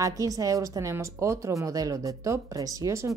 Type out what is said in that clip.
A 15 euros tenemos otro modelo de top precioso en